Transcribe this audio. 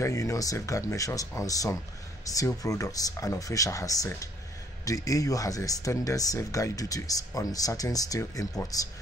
Union safeguard measures on some steel products, an official has said. The EU has extended safeguard duties on certain steel imports.